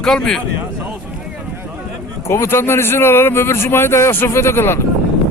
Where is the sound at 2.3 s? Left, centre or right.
Left.